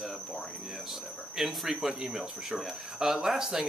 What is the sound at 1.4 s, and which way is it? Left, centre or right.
Speech, centre.